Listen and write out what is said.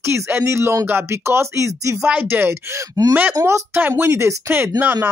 Kids any longer because he's divided. Most time when he dey spend now na.